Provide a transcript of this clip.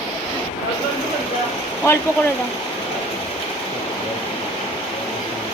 অল্প করে দাও।